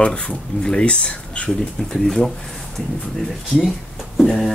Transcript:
Fotógrafo inglês, acho ele incrível. Tem o livro dele aqui.